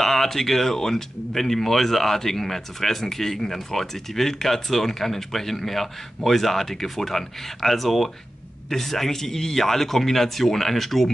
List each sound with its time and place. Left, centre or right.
0.0 s speech: centre